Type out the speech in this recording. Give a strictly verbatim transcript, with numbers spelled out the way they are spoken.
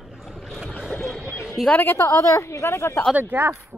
You gotta get the other, you gotta get the other gaff.